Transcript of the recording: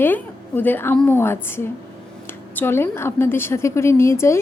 ওদের আম্মু আছে। চলেন আপনাদের সাথে করে নিয়ে যাই।